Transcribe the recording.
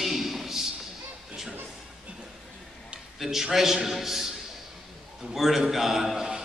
The truth that treasures the Word of God.